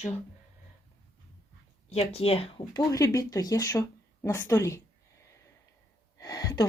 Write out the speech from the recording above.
Що як є у погрібі, то є що на столі. То